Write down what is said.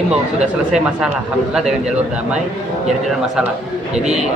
Sudah selesai masalah, alhamdulillah dengan jalur damai, jadi tidak ada masalah. Jadi.